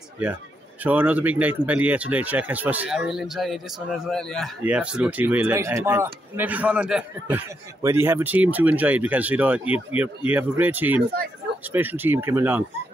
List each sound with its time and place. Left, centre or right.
0.8 s speech: centre